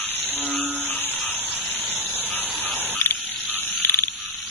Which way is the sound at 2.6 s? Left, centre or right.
Right.